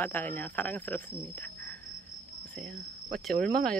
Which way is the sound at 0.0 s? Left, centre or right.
Centre.